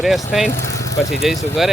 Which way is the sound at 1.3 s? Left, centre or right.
Centre.